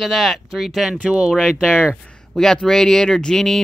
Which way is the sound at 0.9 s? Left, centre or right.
Right.